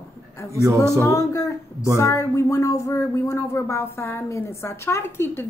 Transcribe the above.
It was a little longer. Sorry, we went over about 5 minutes. I try to keep the